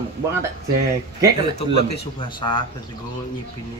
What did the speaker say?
Mbok ngantek jegek kena gelem. Tuku tisu basah ben dienggo nyibini.